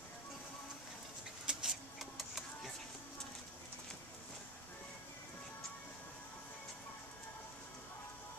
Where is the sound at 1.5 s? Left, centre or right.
Centre.